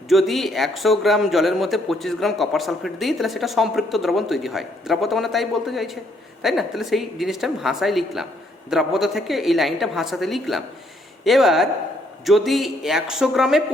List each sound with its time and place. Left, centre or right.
0.1 s speech: centre